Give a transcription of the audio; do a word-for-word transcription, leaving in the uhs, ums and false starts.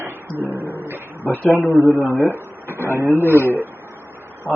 இந்த bus stand ஒன்று சொல்லுவாங்க. அதுலேருந்து.